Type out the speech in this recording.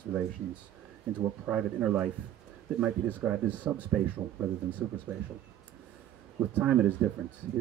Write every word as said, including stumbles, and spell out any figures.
Relations into a private inner life that might be described as subspatial rather than supraspatial. With time it is different.